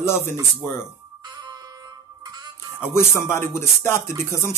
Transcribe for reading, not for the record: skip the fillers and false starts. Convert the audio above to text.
Love in this world. I wish somebody would have stopped it because I'm